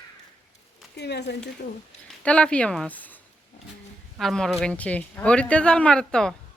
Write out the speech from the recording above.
কি মাছ আনছে তো? তেলাপিয়া মাছ আর মরগ আনছে। হরিতে জাল মারে তো।